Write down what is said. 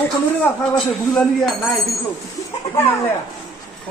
बख'नो रोङा फाग्लासो, बोलोआनो गैया। नाय जोंखौ बेखौ नांलाया।